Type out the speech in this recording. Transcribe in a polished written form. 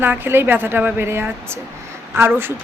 না খেলেই ব্যথাটা আবার বেড়ে যাচ্ছে। আর ওষুধ।